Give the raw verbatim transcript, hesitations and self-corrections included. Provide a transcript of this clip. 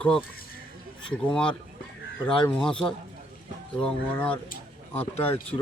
শিক্ষক সুকুমার রায় মহাশয় এবং ওনার আত্মায় চির।